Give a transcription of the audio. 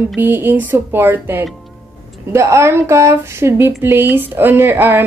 Being supported. The arm cuff should be placed on your arm.